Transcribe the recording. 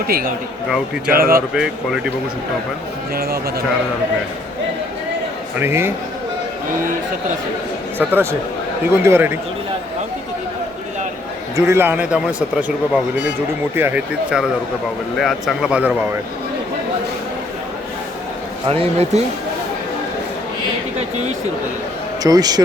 गावठी गावठी. गावठी 4000 रुपये. क्वालिटी बघू शकतो आपण. जळगाव बदाम. 4000 रुपये. आणि ही? ही 1700. 1700. ही कोणती व्हरायटी? जोडीला गावठी होती, जोडीला आले. जुडी लहान आहे, त्यामुळे 1700 रुपये भाव गेलेले. जुडी मोठी आहे ती 4000 रुपये भाव गेलेले. आज चांगला बाजार भाव आहे. आणि मेथी? ती काय 2400 रुपये. 2400.